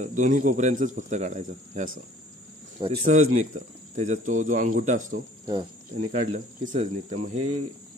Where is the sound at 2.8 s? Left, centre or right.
Centre.